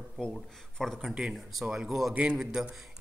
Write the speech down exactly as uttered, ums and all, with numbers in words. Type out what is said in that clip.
Port for the container. So I'll go again with the